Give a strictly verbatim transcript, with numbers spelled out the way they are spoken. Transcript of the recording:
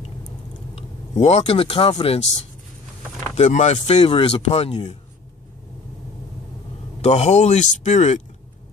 Walk in the confidence that my favor is upon you. The Holy Spirit.